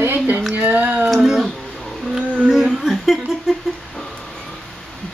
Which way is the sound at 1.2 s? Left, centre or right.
Centre.